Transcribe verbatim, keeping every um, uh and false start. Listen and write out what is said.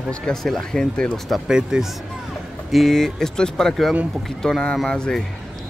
Que hace la gente, los tapetes. Y esto es para que vean un poquito nada más de,